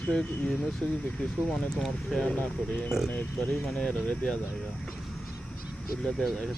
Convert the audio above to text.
ইউনুসে যদি কিছু মানে তোমার খেয়াল না করে, মানে একবারেই মানে এরারে দেওয়া জায়গা তুলে দেওয়া যায়।